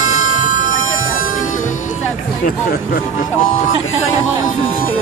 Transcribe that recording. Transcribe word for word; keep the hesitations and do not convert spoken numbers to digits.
I kept asking her, is that sayable? Sayable isn't sayable.